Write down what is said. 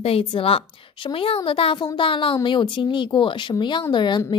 辈子了。什么样的大风大浪没有经历过？什么样的人没？